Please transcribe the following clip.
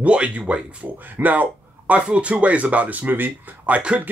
What are you waiting for? Now, I feel two ways about this movie. I could